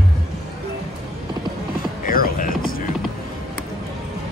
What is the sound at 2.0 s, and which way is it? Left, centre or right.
Music, left.